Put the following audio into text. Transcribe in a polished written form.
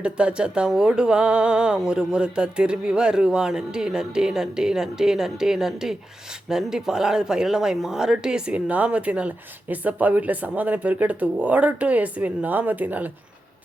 எடுத்தாச்சா தான் ஓடுவான், ஒரு முறைத்தா திரும்பி வருவான். நன்றி நன்றி நன்றி நன்றி நன்றி நன்றி நன்றி. பாலானது பயிரளமாய் மாறட்டும் இயேசுவின் நாமத்தினால். ஏசப்பா வீட்டில் சமாதானம் பெருக்கெடுத்து ஓடட்டும் இயேசுவின் நாமத்தினால்.